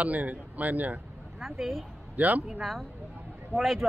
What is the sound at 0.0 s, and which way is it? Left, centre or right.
Speech, right.